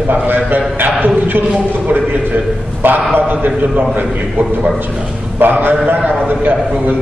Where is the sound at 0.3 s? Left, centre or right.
Right.